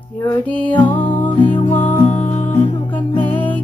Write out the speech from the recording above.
You're the only one who can make.